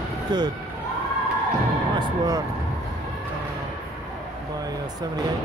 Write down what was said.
Good. Nice work by 78.